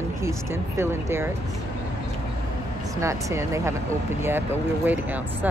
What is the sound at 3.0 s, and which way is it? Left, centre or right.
Speech, centre.